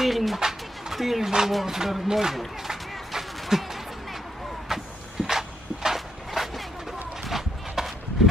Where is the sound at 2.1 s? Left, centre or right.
Centre.